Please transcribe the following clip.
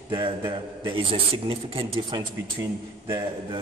There is a significant difference between the